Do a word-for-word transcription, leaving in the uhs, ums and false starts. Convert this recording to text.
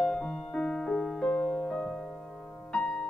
(no speech)